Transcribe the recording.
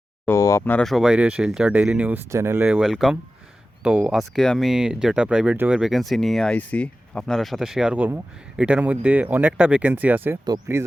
তো আপনারা সবাই শিলচর ডেইলি নিউজ চ্যানেলে welcome. তো আজকে আমি যেটা প্রাইভেট জবের ভ্যাকেন্সি নিয়ে আইছি, আপনার সাথে শেয়ার করবো। এটার মধ্যে অনেকটা ভ্যাকেন্সি আছে, তো প্লিজ।